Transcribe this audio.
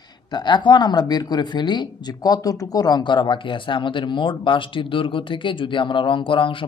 তা এখন আমরা বের করে ফেলি যে কতটুকু রং করা বাকি আছে। আমাদের মোট বাসটির দৈর্ঘ্য থেকে যদি আমরা রং করা অংশ